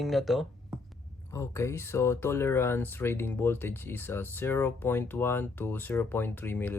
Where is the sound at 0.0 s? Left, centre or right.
Centre.